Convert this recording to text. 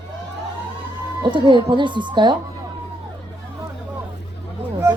어떻게 받을 수 있을까요?